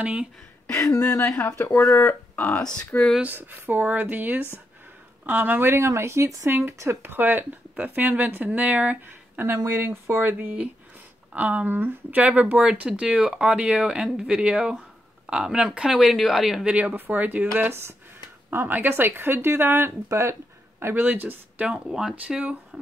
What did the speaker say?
And then I have to order screws for these. I'm waiting on my heatsink to put the fan vent in there, and I'm waiting for the driver board to do audio and video. And I'm kind of waiting to do audio and video before I do this. I guess I could do that, but I really just don't want to.